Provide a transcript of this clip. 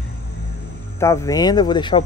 Tá à venda, vou deixar o